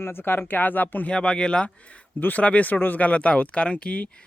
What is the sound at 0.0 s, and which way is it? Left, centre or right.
Speech, left.